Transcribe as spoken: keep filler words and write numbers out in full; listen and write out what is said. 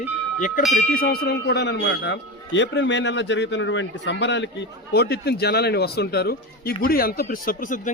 ఇక్కడ ప్రతి సంవత్సరం కూడా అనమాట ఏప్రిల్ మే నెలలో జరుగుతున్నటువంటి సంబరాలకి పోటెత్తిన జనాలని వస్తుంటారు. ఈ గుడి ఎంతో ప్ర- సుప్రసిద్ధంగా.